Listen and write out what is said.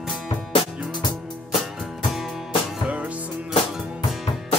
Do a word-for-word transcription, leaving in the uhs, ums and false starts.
Your own personal.